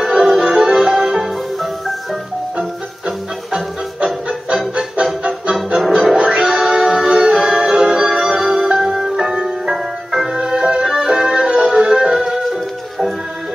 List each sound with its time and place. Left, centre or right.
0.0 s music: centre
1.1 s music: centre
3.5 s music: centre
5.2 s music: right
5.8 s music: centre
6.1 s music: centre